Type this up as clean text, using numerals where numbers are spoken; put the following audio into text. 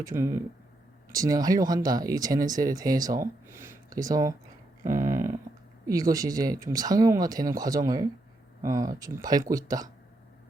좀 진행하려고 한다, 이 제넨셀에 대해서. 그래서 이것이 이제 좀 상용화되는 과정을 좀 밟고 있다.